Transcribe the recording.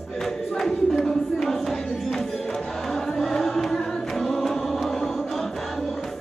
Sois libre de danser en sa présence. Alléluia.